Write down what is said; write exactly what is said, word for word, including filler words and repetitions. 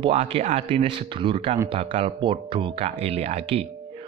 Nglumpukkake atine sedulur kang bakal padha kaelekake.